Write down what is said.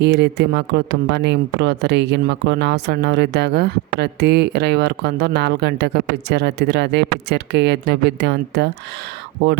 ಈ ರೀತಿ ಮಕ್ಕಳು ತುಂಬಾ ಇಂಪ್ರೂವ್ ಆಗ್ತಾರೆ ಈಗಿನ ಮಕ್ಕಳು. ನಾವು ಸಣ್ಣವರಿದ್ದಾಗ ಪ್ರತಿ ರವಿವಾರಕ್ಕೊಂದು 4 ಗಂಟೆಗೆ ಪಿಕ್ಚರ್ ಹತ್ತಿದ್ರೆ ಅದೇ ಪಿಕ್ಚರ್ಗೆ ಎದ್ನೋ ಬಿದ್ನೋ ಅಂತ ಓಡಿ.